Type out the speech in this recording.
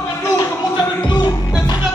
Con mucha virtud, te enseño.